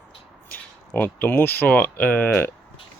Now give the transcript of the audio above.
От, тому що.